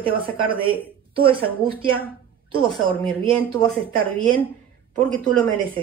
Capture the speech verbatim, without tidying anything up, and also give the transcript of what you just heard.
Te va a sacar de toda esa angustia, tú vas a dormir bien, tú vas a estar bien, porque tú lo mereces.